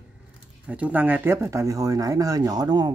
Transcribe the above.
Rồi chúng ta nghe tiếp, tại vì hồi nãy nó hơi nhỏ đúng không?